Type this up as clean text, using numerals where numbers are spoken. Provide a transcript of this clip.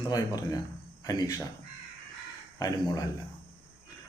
പറഞ്ഞ അനീഷാണ്, അനുമോളല്ല.